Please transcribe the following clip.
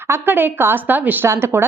అక్కడే కాస్త విశ్రాంతి కూడా.